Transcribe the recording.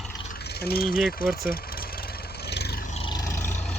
आणि हे एक वरचं.